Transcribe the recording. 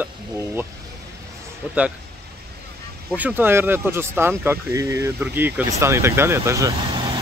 Bull. Вот так. В общем-то, наверное, тот же стан, как и другие Кыргызстаны и так далее. Также.